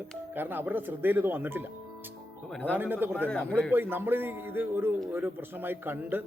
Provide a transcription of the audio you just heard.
കാരണം അവരുടെ ശ്രദ്ധയിൽ ഇത് വന്നിട്ടില്ല. അതാണ് ഇന്നത്തെ പ്രത്യേകത. നമ്മൾ ഇത് ഒരു പ്രശ്നമായി കണ്ട്.